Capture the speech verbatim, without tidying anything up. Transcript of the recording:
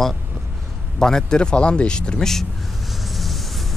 Banetleri falan değiştirmiş.